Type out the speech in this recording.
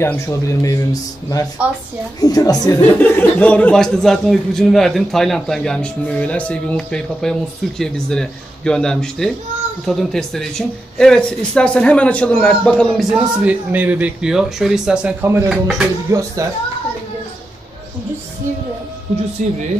Gelmiş olabilir meyvemiz Mert? Asya. Asya'da. Doğru, başta zaten o ipucunu verdim. Tayland'dan gelmiş bu meyveler. Sevgili Umut Bey Papaya Muz Türkiye bizlere göndermişti bu tadım testleri için. Evet, istersen hemen açalım Mert. Bakalım bize nasıl bir meyve bekliyor. Şöyle istersen kamerada onu şöyle bir göster. Ucu sivri. Ucu sivri.